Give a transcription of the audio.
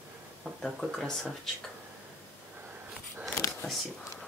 Вот такой красавчик. Спасибо.